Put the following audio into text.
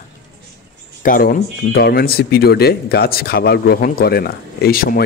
কারণ ডরমেন্সি পিরিয়ডে গাছ খাবার গ্রহণ করে না। এই সময়।